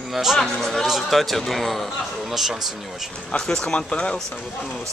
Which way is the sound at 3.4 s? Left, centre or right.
Centre.